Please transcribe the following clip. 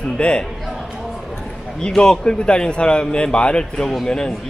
이거 끌고 다니는 사람의 말을 들어보면은.